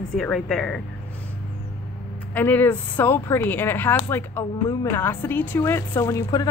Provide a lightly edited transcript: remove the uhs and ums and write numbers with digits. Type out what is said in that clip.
See it right there. And it is so pretty, and it has like a luminosity to it, so when you put it